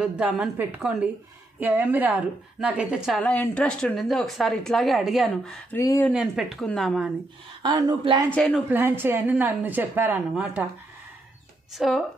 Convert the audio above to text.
కలుద్దామని పెట్టుకోండి, ఏమి రారు. నాకైతే చాలా ఇంట్రెస్ట్ ఉండింది. ఒకసారి ఇట్లాగే అడిగాను, రీయూనియన్ పెట్టుకుందామా అని. నువ్వు ప్లాన్ చేయి, నువ్వు ప్లాన్ చేయని నన్ను చెప్పారన్నమాట. సో.